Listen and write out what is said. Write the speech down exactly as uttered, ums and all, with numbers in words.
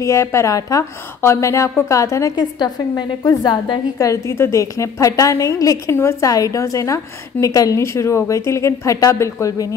लिया है पराठा और मैंने आपको कहा था ना कि स्टफिंग मैंने कुछ ज़्यादा ही कर दी, तो देख लें फटा नहीं, लेकिन वो साइडों से ना निकलनी शुरू हो गई थी, लेकिन फटा बिल्कुल भी नहीं।